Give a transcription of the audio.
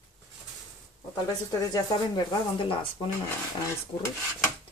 O tal vez ustedes ya saben, ¿verdad?, dónde las ponen a escurrir.